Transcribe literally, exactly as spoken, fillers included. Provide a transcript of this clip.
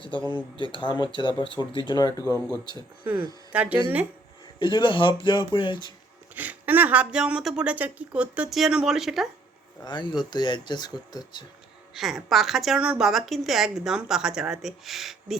তখন যে ঘাম হচ্ছে, তারপর সর্দির জন্য একটু গরম করছে। হুম, তার জন্যে এই জন্য হাফ জামা পরে আছি। না না, হাফ জামা মতো পড়ে আছে। আর কী করতে হচ্ছে যেন বলো সেটা? আর কি করতে, অ্যাডজাস্ট করতে হচ্ছে। হ্যাঁ, পাখা চালানোর বাবা কিন্তু একদম পাখা চালাতে।